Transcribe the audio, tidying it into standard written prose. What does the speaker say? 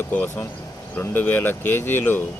కోసం 2000 కేజీలు.